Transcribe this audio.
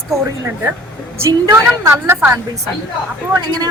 Score ചെയ്യുന്നുണ്ട്. ജിന്റോനും നല്ല fan base ഉണ്ട്. അപ്പോൾ എങ്ങനെ?